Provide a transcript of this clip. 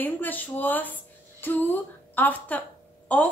English was 2 out